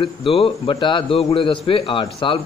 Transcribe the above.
2 बटा 2 गुणे 10 पे 8। साल।